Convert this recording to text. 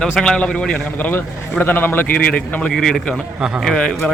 ദിവസങ്ങളായുള്ള പരിപാടിയാണ്. കാരണം വിറവ് ഇവിടെ തന്നെ നമ്മൾ കീറിയെടുക്കുകയാണ്.